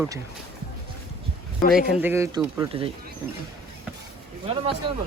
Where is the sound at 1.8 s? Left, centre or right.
Centre.